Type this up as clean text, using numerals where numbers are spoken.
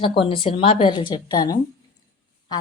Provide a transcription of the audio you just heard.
కొన్ని సినిమా పేర్లు చెప్తాను.